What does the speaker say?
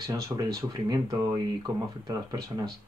Sobre el sufrimiento y cómo afecta a las personas.